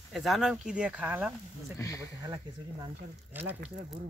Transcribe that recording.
জানো আমি কি দিয়ে খাওয়ালাম? বলছে কি? বলছে হেলা খিচুড়ি, মাংস, হেলা খিচুড়ি, গরু।